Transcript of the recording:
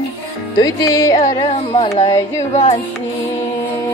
Tuiti aram malai yuban si.